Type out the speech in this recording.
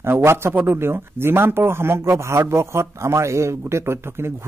হোৱাটছআপতো দিওঁ। যিমান পাৰোঁ সমগ্ৰ ভাৰতবৰ্ষত আমাৰ এই গোটেই তথ্যখিনি।